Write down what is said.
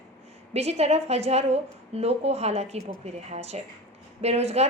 બીજી તરફ હજારો લોકો હાલાકી ભોગવી રહ્યા છે. બેરોજગાર.